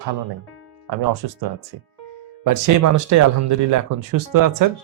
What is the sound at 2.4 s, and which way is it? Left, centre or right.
Speech, right.